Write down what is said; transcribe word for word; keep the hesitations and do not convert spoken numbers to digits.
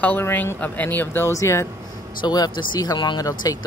Coloring of any of those yet, so we'll have to see how long it'll take.